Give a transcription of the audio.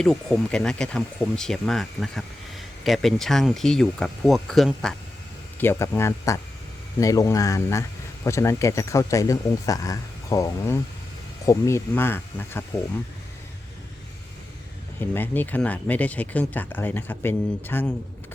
ดูคมแกนะ แกทำคมเฉียบมากนะครับ แกเป็นช่างที่อยู่กับพวกเครื่องตัด เกี่ยวกับงานตัด ในโรงงานนะ เพราะฉะนั้นแกจะเข้าใจเรื่ององศาของ คมมีดมากนะครับผม เห็นไหมนี่ขนาดไม่ได้ใช้เครื่องจักรอะไรนะครับ เป็นช่าง